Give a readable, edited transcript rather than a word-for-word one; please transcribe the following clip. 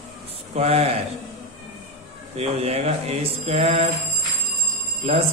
Square, तो ये हो जाएगा ए स्क्वायर प्लस।